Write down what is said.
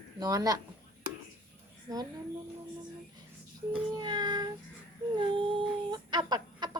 นอนละ นอนนอนนอนนอนนอน อ้าปากอ้าปาก